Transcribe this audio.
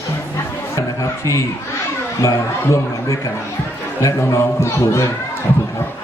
นะครับที่มาร่วมงานด้วยกัน และน้องๆคุณครูด้วยขอบคุณครับ